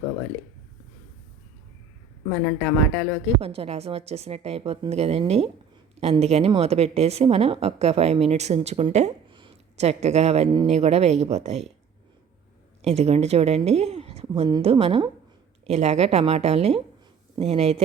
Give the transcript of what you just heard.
కోవాలి. మనం టమాటాలోకి కొంచెం రసం వచ్చేసినట్టు అయిపోతుంది కదండి, అందుకని మూత పెట్టేసి మనం ఒక 5 మినిట్స్ ఉంచుకుంటే చక్కగా అవన్నీ కూడా వేగిపోతాయి. ఇదిగోండి చూడండి, ముందు మనం ఇలాగ టమాటాలని నేనైతే